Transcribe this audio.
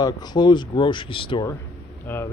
A closed grocery store.